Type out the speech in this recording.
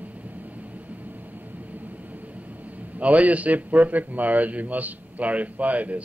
Now, when you say perfect marriage, we must clarify this.